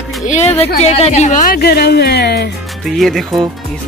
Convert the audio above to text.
ये बच्चे का दिमाग गरम है। तो ये देखो।